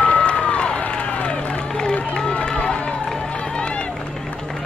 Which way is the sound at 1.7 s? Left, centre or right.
Centre.